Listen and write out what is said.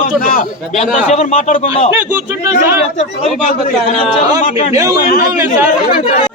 ఎంతసేపు మాట్లాడుకుందాం. నేను కూర్చుంటాను సార్. మేము విన్నాంలే సార్.